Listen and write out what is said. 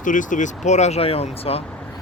Turystów jest porażająca.